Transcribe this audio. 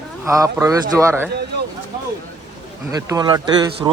हा प्रवेशद्वार आहे आणि इथून मला वाटते सुरुवात.